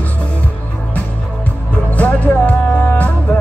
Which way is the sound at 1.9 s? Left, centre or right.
Left.